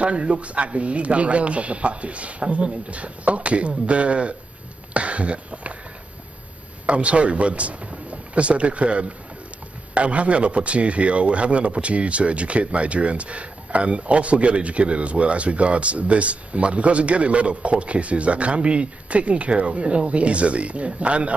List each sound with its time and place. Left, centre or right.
0.0 s speech: right
6.9 s speech: right